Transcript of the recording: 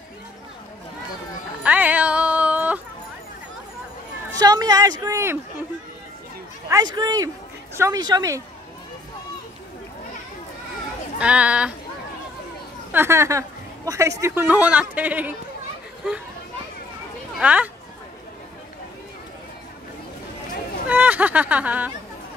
Ayo. Show me ice cream. Ice cream. Show me, show me. Why still no nothing? Huh?